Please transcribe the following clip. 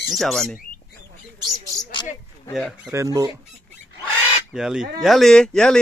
Ini siapa nih? Ya, Rainbow. Yali, Yali, Yali.